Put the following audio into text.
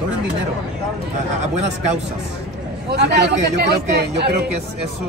Donen dinero a buenas causas. Yo creo que es eso.